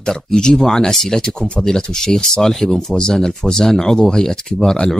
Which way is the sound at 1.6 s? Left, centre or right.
Centre.